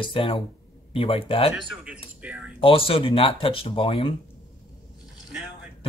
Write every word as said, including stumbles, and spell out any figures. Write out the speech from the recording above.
Then it'll be like that. Just so it gets its bearing. Also, do not touch the volume. Now I